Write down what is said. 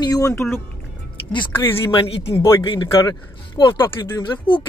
You want to look this crazy man eating burger in the car while talking to himself? Who